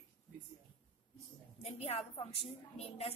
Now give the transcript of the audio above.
Then we have a function named as